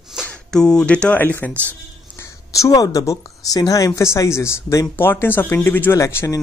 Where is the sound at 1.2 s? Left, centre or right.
Left.